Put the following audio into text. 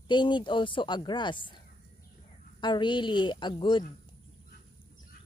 They need also a grass, a really a good.